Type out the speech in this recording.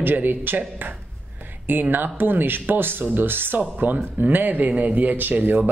I čep i napuniš posudu sokom nevine dječje ljubavi.